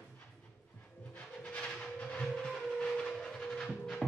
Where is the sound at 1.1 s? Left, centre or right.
Centre.